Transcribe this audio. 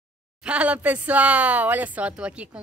Fala, pessoal! Olha só, tô aqui com